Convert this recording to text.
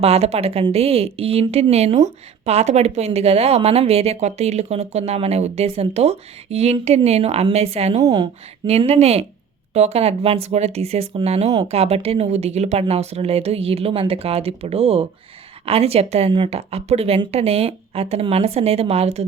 బాధపడకండి, ఈ ఇంటిని నేను పాతబడిపోయింది కదా, మనం వేరే కొత్త ఇల్లు కొనుక్కుందామనే ఉద్దేశంతో ఈ ఇంటిని నేను అమ్మేశాను. నిన్ననే టోకెన్ అడ్వాన్స్ కూడా తీసేసుకున్నాను, కాబట్టి నువ్వు దిగులు పడిన అవసరం లేదు, ఈ ఇల్లు మనది కాదు ఇప్పుడు అని చెప్తాడనమాట. అప్పుడు వెంటనే అతని మనసు అనేది మారుతుంది.